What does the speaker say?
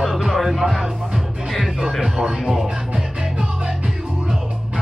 Una vez más, esto se formó.